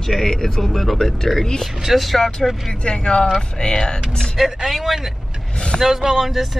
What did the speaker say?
Jay is a little bit dirty. Just dropped her thing off, and if anyone knows about long distance.